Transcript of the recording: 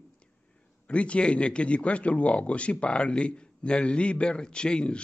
Ritiene che di questo luogo si parli nel Liber Censu.